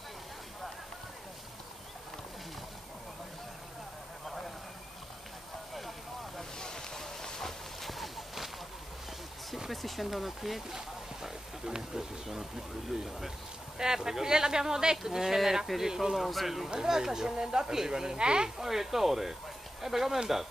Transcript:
Sì, questi scendono a piedi. Questi sono più prudenti. Perché gliel'abbiamo detto di scendere a piedi. Pericoloso. Andrea sta scendendo a piedi. Eh? Oh, Ettore! Beh, com'è andato?